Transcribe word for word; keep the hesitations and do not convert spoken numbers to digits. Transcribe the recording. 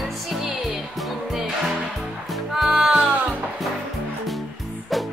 간식이 있네요. 아.